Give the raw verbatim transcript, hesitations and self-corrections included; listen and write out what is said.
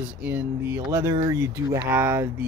In the leather, you do have the